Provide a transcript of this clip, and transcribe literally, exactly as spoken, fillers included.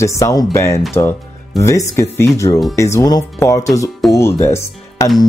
De São Bento. This cathedral is one of Porto's oldest and